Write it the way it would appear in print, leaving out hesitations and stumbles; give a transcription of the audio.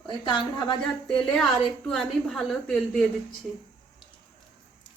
ওই কাঁকড়া ভাজার তেলে আর একটু আমি ভালো তেল দিয়ে দিচ্ছি।